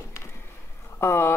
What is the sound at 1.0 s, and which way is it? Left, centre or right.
Speech, left.